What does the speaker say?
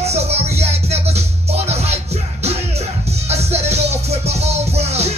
So I react, never on a hype. I set it off with my own rhyme.